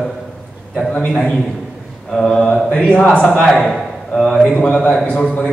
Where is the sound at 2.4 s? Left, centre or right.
Left.